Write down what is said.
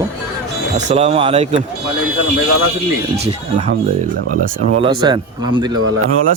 আসসালামু আলাইকুম। ওয়ালাইকুম সালাম ভাই, ভালো আছেন নি? জি আলহামদুলিল্লাহ ভালো আছেন। আপনি ভালো আছেন? আলহামদুলিল্লাহ ভালো। আপনি ভালো?